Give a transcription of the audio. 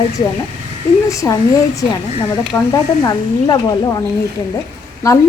ആഴ്ചയാണ്. ഇന്ന് ശനിയാഴ്ചയാണ്. നമ്മുടെ കൊണ്ടാട്ടം നല്ലപോലെ ഉണങ്ങിയിട്ടുണ്ട്. നല്ല.